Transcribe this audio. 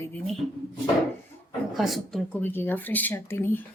ಇದ್ದೀನಿ. ಮುಖ ಸ್ವಲ್ಪ ತೊಳ್ಕೊಬೇಕೀಗ, ಫ್ರೆಶ್ ಆಗ್ತೀನಿ.